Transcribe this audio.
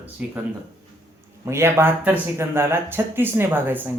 Second. मग या 72 सेकंदाला 36ने भागायचं.